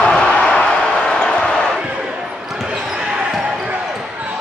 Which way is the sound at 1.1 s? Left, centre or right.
Centre.